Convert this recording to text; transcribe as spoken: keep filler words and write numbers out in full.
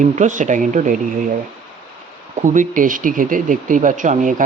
ডিম টোস্ট সেটা কিন্তু রেডি হয়ে যাবে। খুবই টেস্টি খেতে, দেখতেই পাচ্ছ আমি এখানে।